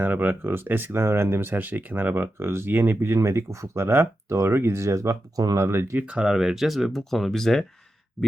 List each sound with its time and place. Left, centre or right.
0.0 s speech: right
0.9 s speech: right
5.5 s speech: right
6.2 s speech: centre